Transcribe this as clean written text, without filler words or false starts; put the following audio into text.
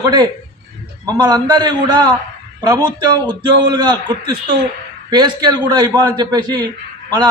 ఒకటి, మమ్మల్ని అందరినీ కూడా ప్రభుత్వ ఉద్యోగులుగా గుర్తిస్తూ పే స్కేల్ కూడా ఇవ్వాలని చెప్పేసి మన.